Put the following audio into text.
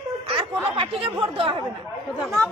আর কোনো পার্টিকে ভোট দেওয়া হবে না।